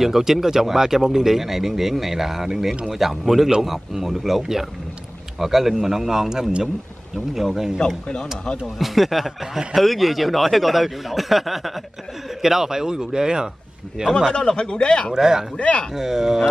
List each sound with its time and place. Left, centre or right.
0.0 s speech: centre
7.5 s a man's voice: centre; by 14.1 s right
14.3 s speech: left
15.1 s a man's voice: centre
15.5 s speech: left
15.9 s speech: centre